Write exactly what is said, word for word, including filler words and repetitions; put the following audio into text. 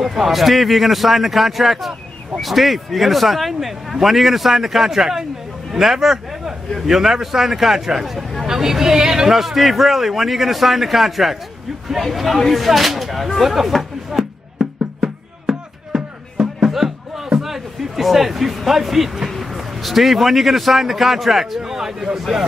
Steve, you going to sign the contract? Steve, you going to sign? When are you going to sign the contract? Never? Never. You'll never sign the contract. No, Steve, really, when are you going to sign the contract? You can't we sign it. What the fucking sign? Sir, go outside the fifty cents, five feet. Steve, when are you going to sign the contract? No, I didn't.